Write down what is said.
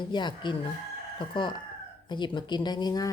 นึกอยากกินเนาะแล้วก็หยิบมากินได้ง่ายๆ